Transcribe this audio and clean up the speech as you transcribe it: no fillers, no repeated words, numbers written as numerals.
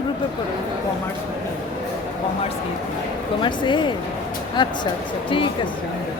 গ্রুপে পড়ো? Commerce, commerce. কমার্সে? আচ্ছা আচ্ছা, ঠিক আছে।